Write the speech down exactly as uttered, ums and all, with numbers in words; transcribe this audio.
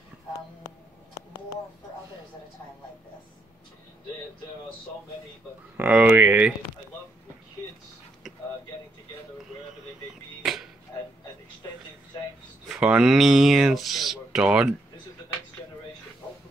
Um, more for others at a time like this? There, there are so many, but Okay. I, I love the kids uh, getting together wherever they may be and, and extending thanks to Funniest dot. This is the next generation. Hopefully.